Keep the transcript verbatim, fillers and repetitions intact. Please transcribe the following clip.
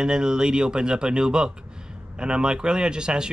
And then the lady opens up a new book. And I'm like, really? I just asked you.